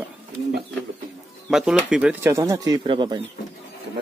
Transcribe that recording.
Ini 40 lebih, Mas. 40 lebih, berarti jatuhnya di berapa Pak ini?